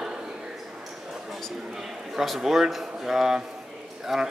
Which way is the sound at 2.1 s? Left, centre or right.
Centre.